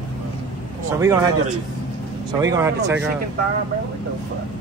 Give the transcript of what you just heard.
So we going to have to take our chicken thigh, bro. What the fuck?